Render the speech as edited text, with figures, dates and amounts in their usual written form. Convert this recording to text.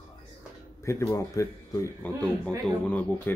ເຜັດຢູ່ບໍ່? ເຜັດຕຸ້ຍ ບາງໂຕ ບາງໂຕ ບາງໜ່ວຍບໍ່ເຜັ